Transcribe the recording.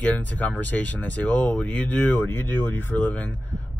Get into conversation, they say, oh, what do you do? What do you do? What do you do for a living?